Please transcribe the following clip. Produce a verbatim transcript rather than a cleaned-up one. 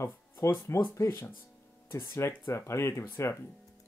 Have forced most patients to select the palliative therapy.